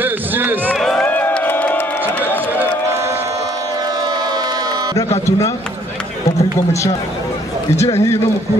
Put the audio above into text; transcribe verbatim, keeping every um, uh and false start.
Yes, yes. Katuna okuhika omu kishaayi. Igira haihi n'omukuru.